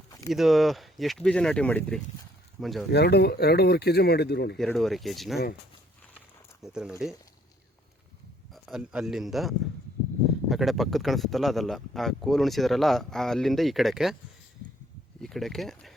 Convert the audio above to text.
ಇದು ಎಷ್ಟು ಬೀಜ ನಾಟಿ ಮಾಡಿದ್ರಿ ಮಂಜು ಅವ್ರೆ? 2.5 ಕೆಜಿ ಮಾಡಿದ್ವಿ ನೋಡಿ. 2.5 ಕೆಜಿನ? ಹತ್ರ ನೋಡಿ, ಅಲ್ಲಿಂದ ಆ ಕಡೆ ಪಕ್ಕದ ಕಾಣಿಸುತ್ತಲ್ಲ, ಅದಲ್ಲ, ಆ ಕೋಲು ಉಣಿಸಿದ್ರಲ್ಲ, ಅಲ್ಲಿಂದ ಈ ಕಡೆಗೆ.